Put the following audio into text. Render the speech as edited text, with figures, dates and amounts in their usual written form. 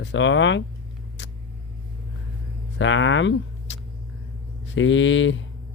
สอง สาม สี่